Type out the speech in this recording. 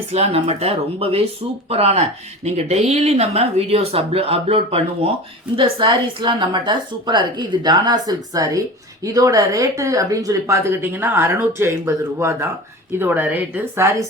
சாரீஸ்லாம் நம்மகிட்ட ரொம்பவே சூப்பரான, நீங்கள் டெய்லி நம்ம வீடியோஸ் அப்லோட் பண்ணுவோம். இந்த சாரீஸ்லாம் நம்மகிட்ட சூப்பராக இருக்குது. இது டானா சில்க் சாரீ. இதோட ரேட்டு அப்படின்னு சொல்லி பார்த்துக்கிட்டிங்கன்னா 650 ரூபா தான் இதோட ரேட்டு. சாரீஸ்.